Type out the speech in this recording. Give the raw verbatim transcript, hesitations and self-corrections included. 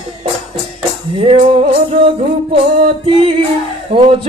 হে ও Raghupati.